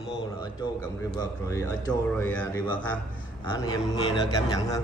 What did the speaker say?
Mô là echo cộng reverb rồi echo rồi reverb ha. Đó, anh em nghe để cảm nhận ha.